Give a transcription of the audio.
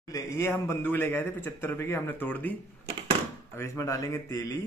ये हम बंदूक लेके आए थे 75 रुपए की, हमने तोड़ दी। अब इसमें डालेंगे तेली।